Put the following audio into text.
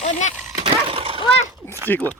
Одна. Втікла.